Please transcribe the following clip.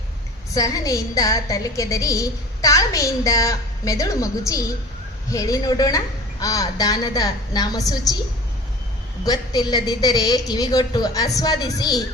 ಸಹನೆಯಿಂದ ತಲೆಕೆದರಿ, ತಾಳ್ಮೆಯಿಂದ ಮೆದುಳು ಮಗುಚಿ ಹೇಳಿ ನೋಡೋಣ ಆ ದಾನದ ನಾಮಸೂಚಿ. ಗೊತ್ತಿಲ್ಲದಿದ್ದರೆ ಕಿವಿಗೊಟ್ಟು ಆಸ್ವಾದಿಸಿ.